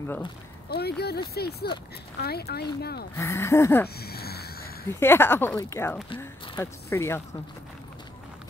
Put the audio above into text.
Oh my god, the face, look. Eye, eye, mouth. Yeah, holy cow. That's pretty awesome.